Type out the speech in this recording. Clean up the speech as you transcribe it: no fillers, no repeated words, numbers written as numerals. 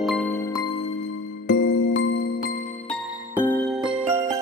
(no speech)